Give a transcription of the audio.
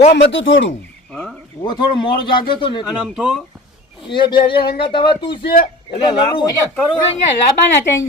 કોમ હતું થોડું. હા. ઓ થોડો મોડો જાગ્યો તો ને અને આમ તો એ બેરિયા હંગાત હવે તું છે. એટલે લાંબો તો ખરો. અહીંયા લાબાના હતા.